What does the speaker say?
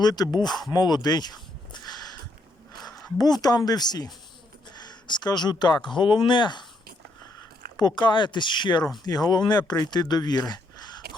Коли ти був молодий. Був там, де всі. Скажу так, головне покаятись щиро і головне прийти до віри.